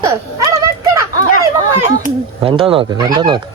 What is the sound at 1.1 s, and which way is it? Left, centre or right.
Chatter, left.